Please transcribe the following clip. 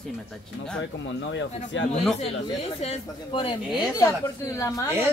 Sí, me está chingando. No fue como novia oficial. No. Dice Luis, es por envidia, porque la mano.